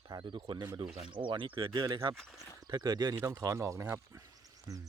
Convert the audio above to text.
พาทุกๆคนได้มาดูกัน โอ้อันนี้เกิดเยอะเลยครับ ถ้าเกิดเยอะนี้ต้องถอนออกนะครับ